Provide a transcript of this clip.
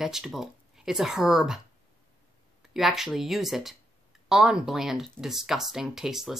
Vegetable. It's a herb. You actually use it on bland, disgusting, tasteless